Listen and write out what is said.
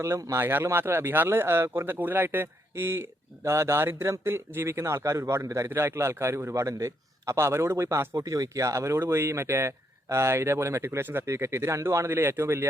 ബീഹാറിൽ മാത്രമല്ല, ബീഹാറിൽ കൂടുതലായിട്ട് ഈ ദാരിദ്ര്യത്തിൽ ജീവിക്കുന്ന ആൾക്കാർ ഒരുപാടുണ്ട്, ദരിദ്രരായിട്ടുള്ള ആൾക്കാർ ഒരുപാടുണ്ട്. അപ്പോൾ അവരോട് പോയി പാസ്പോർട്ട് ചോദിക്കുക, അവരോട് പോയി മറ്റേ ഇതേപോലെ മെട്രിക്കുലേഷൻ സർട്ടിഫിക്കറ്റ്, ഇത് രണ്ടുമാണ് ഇതിലെ ഏറ്റവും വലിയ.